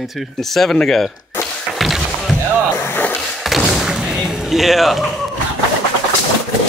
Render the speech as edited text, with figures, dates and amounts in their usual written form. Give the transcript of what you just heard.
And 7 to go. Yeah.